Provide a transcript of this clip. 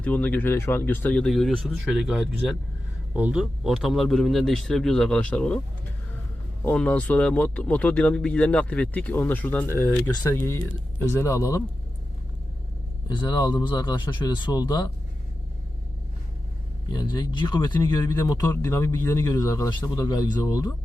Bunu da şöyle şu an göstergede görüyorsunuz. Şöyle gayet güzel oldu. Ortamlar bölümünden değiştirebiliyoruz arkadaşlar onu. Ondan sonra motor dinamik bilgilerini aktif ettik. Onu da şuradan göstergeyi özele alalım. Özele aldığımızda arkadaşlar şöyle solda gelecek. G kuvvetini görüyor. Bir de motor dinamik bilgilerini görüyoruz arkadaşlar. Bu da gayet güzel oldu.